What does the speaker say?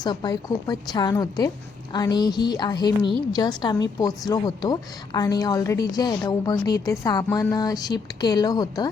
सफाई खूपच छान होते. आणि ही आहे मी, जस्ट आम्ही पोचलो होतो आणि ऑलरेडी जे आहे ना उमंगनी इथे सामान शिफ्ट केलं होतं.